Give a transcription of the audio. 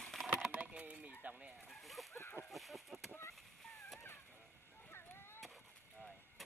Em lấy cái mì trồng này. Rồi.